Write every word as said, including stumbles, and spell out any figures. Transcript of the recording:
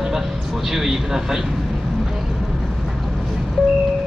ります。ご注意ください。